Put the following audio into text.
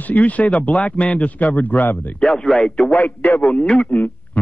You say the black man discovered gravity. That's right. The white devil Newton.